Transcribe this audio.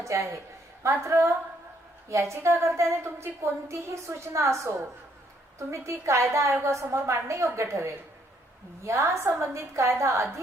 आहे. मात्र याचिकाकर्त्याने तुमची कोणतीही सूचना असो, तुम्ही ती कायदा आयोगासमोर मांडणे योग्य ठरेल. या संबंधित कायदा अधिक.